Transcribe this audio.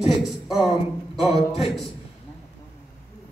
Takes.